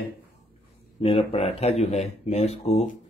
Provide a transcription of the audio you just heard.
मेरा पराठा जो है मैं उसको